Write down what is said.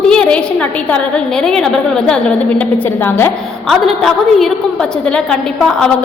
புதிய ரேஷன் அட்டைதாரர்கள் நிறைய நபர்கள் வந்து அதில் வந்து விண்ணப்பிச்சிருந்தாங்க. அதில் தகுதி இருக்கும் பட்சத்தில் கண்டிப்பாக அவங்க